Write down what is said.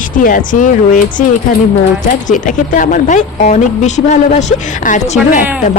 মিষ্টি আছে, রয়েছে এখানে মৌচাক, যেটা খেতে আমার ভাই অনেক বেশি ভালোবাসে। আর ছিল একটা।